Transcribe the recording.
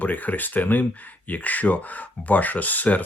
Християнин, якщо ваше серце.